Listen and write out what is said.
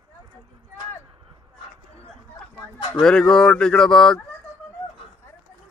Very good, इकडे बघ.